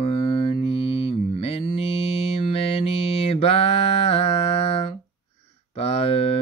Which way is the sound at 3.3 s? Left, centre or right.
Left.